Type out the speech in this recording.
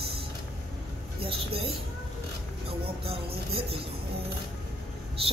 Yesterday, I walked out a little bit. There's a whole